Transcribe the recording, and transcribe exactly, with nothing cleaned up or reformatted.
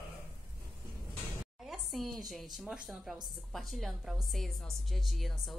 É assim, gente, mostrando pra vocês, compartilhando pra vocês nosso dia a dia, nossa